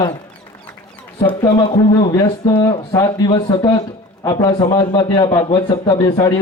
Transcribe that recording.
સપ્તાહમાં ખૂબ વ્યસ્ત, 7 દિવસ સતત આપણા સમાજમાં ત્યાં ભાગવત સપ્તાહ બેસાડી.